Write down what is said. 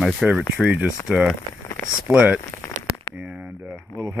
My favorite tree just split, and a little.